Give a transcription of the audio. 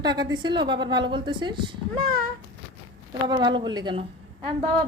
টাকা দিছিল, বাবার ভালো বলতেছিস? না। তো বাবার ভালো বললি কেন? আমি বাবা।